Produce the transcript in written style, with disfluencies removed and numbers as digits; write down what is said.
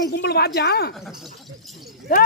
கும்பல் வாத்தியான்.